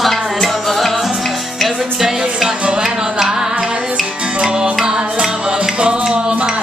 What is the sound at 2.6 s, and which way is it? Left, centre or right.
Music, right.